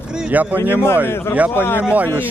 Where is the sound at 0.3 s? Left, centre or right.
Right.